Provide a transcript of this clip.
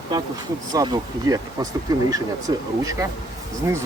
Також тут ззаду є конструктивне рішення, це ручка. Знизу.